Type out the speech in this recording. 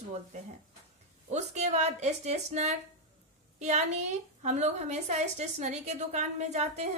बोलते हैं। उसके बाद स्टेशनर, यानी हम लोग हमेशा स्टेशनरी के दुकान में जाते हैं।